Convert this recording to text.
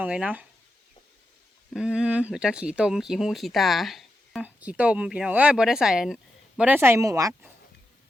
องเอ้ยเนาะ บ่จักขี้ตมขี้หูขี้ตา ขี้ตมพี่น้องเอ้ย บ่ได้ใส่หมวก